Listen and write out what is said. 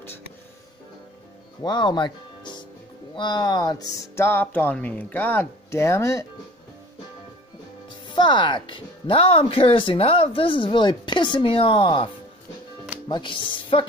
Wow, it stopped on me. God damn it. Fuck. Now I'm cursing. Now this is really pissing me off. My fucking